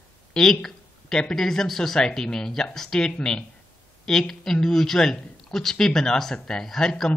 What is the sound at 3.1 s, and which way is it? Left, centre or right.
Speech, centre.